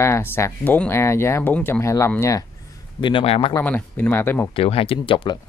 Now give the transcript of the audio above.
Sạc 4A giá 425 nha. Pin 5A mắc lắm anh nè, pin 5A tới 1 triệu 290 lận.